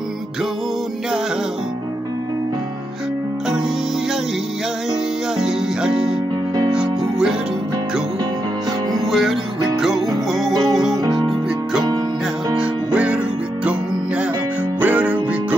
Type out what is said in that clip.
Go now? Ay, ay, ay, ay, ay. Where do we go? Where do we go? Where do we go now? Where do we go now? Where do we go?